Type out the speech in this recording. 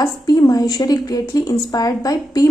P. Maheshwari greatly inspired by P.